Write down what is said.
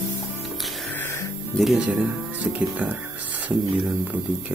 Jadi hasilnya sekitar 93.